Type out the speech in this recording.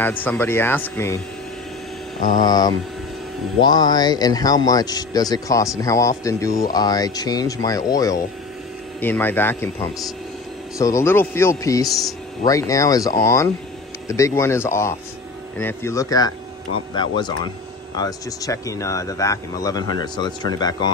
Had somebody ask me, why and how much does it cost and how often do I change my oil in my vacuum pumps? So the little Fieldpiece right now is on, the big one is off. And if you look at, well, that was on. I was just checking the vacuum, 1100, so let's turn it back on.